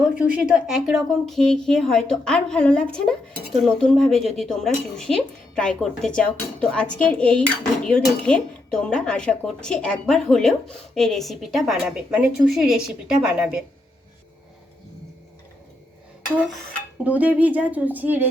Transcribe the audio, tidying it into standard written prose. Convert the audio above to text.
চুষি তো একরকম খেয়ে খেয়ে হয়তো আর ভালো লাগছে না, তো নতুনভাবে যদি তোমরা চুষি ট্রাই করতে চাও তো আজকের এই ভিডিও দেখে তোমরা আশা করছি একবার হলেও এই রেসিপিটা বানাবে, মানে চুষির রেসিপিটা বানাবে। তো দুধে ভিজা চুষি।